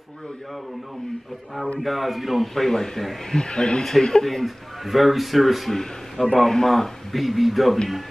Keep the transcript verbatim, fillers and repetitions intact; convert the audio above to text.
For real, y'all don't know me. Us island guys, we don't play like that. Like, we take things very seriously about my B B W.